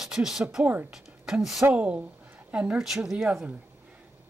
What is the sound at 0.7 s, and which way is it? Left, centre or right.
Speech, right.